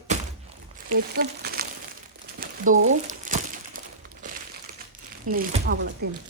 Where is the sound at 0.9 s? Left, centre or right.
Right.